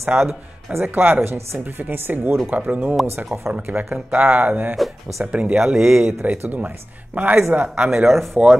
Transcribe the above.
Mas é claro, a gente sempre fica inseguro com a pronúncia, com a forma que vai cantar, né? Você aprender a letra e tudo mais. Mas a melhor forma